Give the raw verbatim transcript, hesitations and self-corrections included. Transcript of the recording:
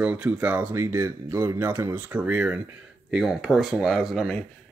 Early two thousand, he did literally nothing with his career, and he gonna personalize it. I mean,